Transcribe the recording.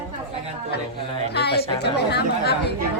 รายงานตัวเลยครับ ไทยไปจะไปหาหมออัพอีก